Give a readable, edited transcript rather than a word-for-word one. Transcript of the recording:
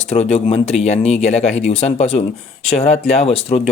वस्त्रोद्योग मंत्री यांनी गेल्या काही दिवसांपासून शहरातल्या वस्त्रोद्योग.